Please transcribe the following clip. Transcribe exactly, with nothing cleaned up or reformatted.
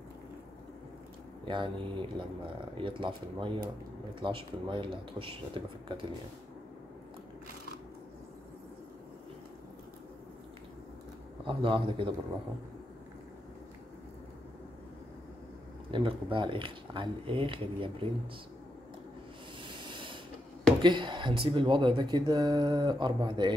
يعني لما يطلع في المية ما يطلعش في المية اللي هتخش هتبقى في ال kettle يعني. واحدة واحدة كده بالراحة. نملى الكوباية على الآخر، على الآخر يا برنس. Okay، هنسيب الوضع ده كده أربع دقايق.